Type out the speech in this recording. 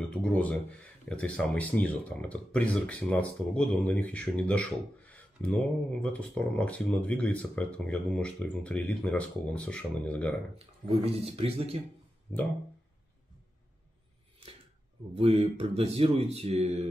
Угрозы этой самой снизу. Там этот призрак 17-го года, он до них еще не дошел. Но в эту сторону активно двигается, поэтому я думаю, что и внутриэлитный раскол, он совершенно не за горами. Вы видите признаки? Да. Вы прогнозируете?